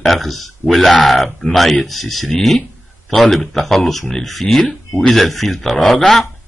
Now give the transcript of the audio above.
الأخذ ولعب knight C3، طالب التخلص من الفيل، وإذا الفيل تراجع.